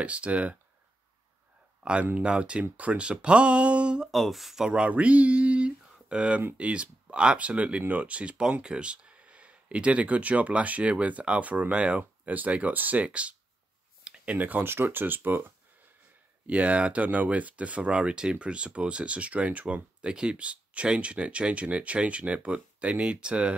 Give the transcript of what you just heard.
Likes to, I'm now team principal of Ferrari. He's absolutely nuts. He's bonkers. He did a good job last year with Alfa Romeo as they got 6 in the constructors, but yeah, I don't know with the Ferrari team principals. It's a strange one. They keep changing it, changing it, changing it, but they need to.